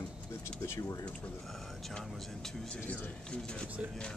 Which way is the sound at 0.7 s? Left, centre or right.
Left.